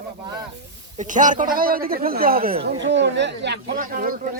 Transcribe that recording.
এই খেয়ার কটাকাই ওইদিকে ফেলতে হবে।